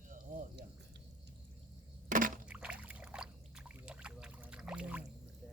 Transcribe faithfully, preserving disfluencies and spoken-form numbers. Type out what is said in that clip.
Oh, yan.